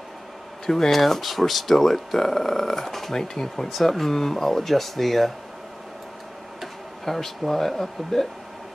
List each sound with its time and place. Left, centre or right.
0.7 s speech: centre
7.1 s speech: centre